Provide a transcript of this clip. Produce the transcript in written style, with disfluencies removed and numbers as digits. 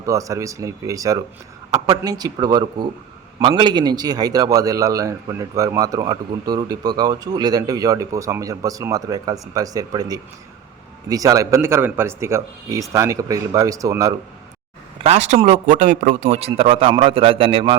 ఆ సర్వీసులు నిలిపివేశారు. అప్పటి నుంచి ఇప్పటి వరకు మంగళగిరి నుంచి హైదరాబాద్ వెళ్ళాలనేటువంటి వారు మాత్రం అటు గుంటూరు డిపో కావచ్చు, లేదంటే విజయవాడ డిపో సంబంధించిన బస్సులు మాత్రమే ఎక్కాల్సిన పరిస్థితి ఏర్పడింది. ఇది చాలా ఇబ్బందికరమైన పరిస్థితిగా ఈ స్థానిక ప్రజలు భావిస్తూ ఉన్నారు. రాష్ట్రంలో కూటమి ప్రభుత్వం వచ్చిన తర్వాత అమరావతి రాజధాని నిర్మాణం.